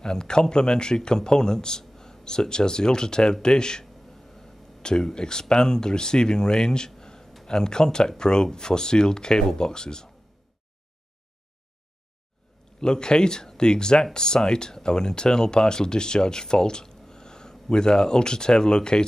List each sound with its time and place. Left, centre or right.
0.0 s speech: left
4.8 s speech: left
12.8 s speech: left